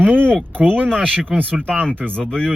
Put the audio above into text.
Тому, коли наші консультанти задають